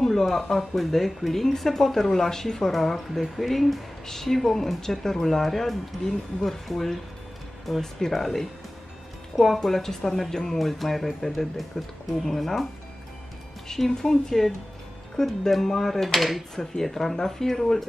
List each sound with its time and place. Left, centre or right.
0.0 s speech: centre
10.6 s speech: centre
13.7 s speech: centre